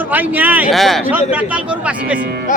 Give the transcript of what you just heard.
ভাই নেয়। হ্যাঁ। সব দাতাল গরু বাসি বেশি।